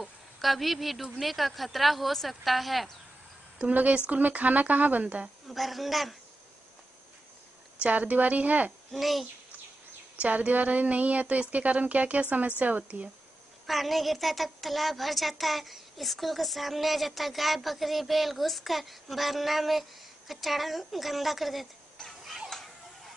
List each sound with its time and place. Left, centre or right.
0.0 s a sound: centre
1.2 s a woman's voice: centre
3.5 s a woman's voice: right
5.0 s a woman's voice: right
5.5 s a woman's voice: centre
7.9 s a woman's voice: right
8.9 s a woman's voice: centre
10.2 s a woman's voice: right
13.7 s a woman's voice: centre